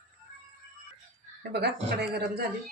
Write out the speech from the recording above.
हे बघा, कढई गरम झाली.